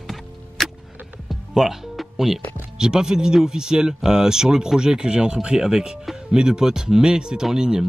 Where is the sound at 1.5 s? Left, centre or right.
Centre.